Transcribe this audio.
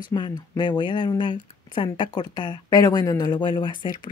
Mano, me voy a dar una santa cortada. Pero bueno, no lo vuelvo a hacer.